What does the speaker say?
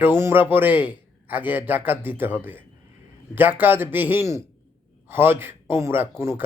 উমরা পরে, আগে জাকাত দিতে হবে। জাকাতবিহীন হজ উমরা কোনো।